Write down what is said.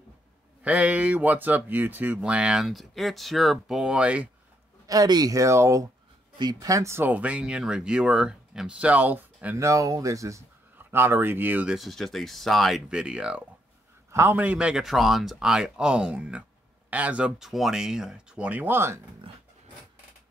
Hey, what's up, YouTube land? It's your boy, Eddie Hill, the Pennsylvanian reviewer himself. And no, this is not a review, this is just a side video. How many Megatrons I own as of 2021.